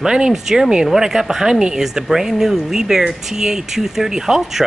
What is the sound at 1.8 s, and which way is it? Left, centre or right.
Speech, centre.